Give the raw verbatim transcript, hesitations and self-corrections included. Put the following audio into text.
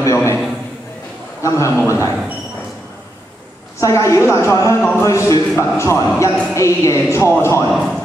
備好未？音響冇問題。世界搖搖大賽香港區選拔賽一 A 嘅初賽。